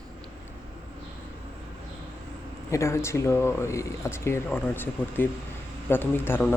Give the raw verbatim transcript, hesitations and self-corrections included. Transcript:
এটা হচ্ছিল এই আজকের অনার্সে ভর্তির প্রাথমিক ধারণা।